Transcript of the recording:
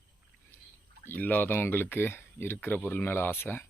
இல்லாதவங்களுக்கு இருக்கிற பொருள் மேலே ஆசை.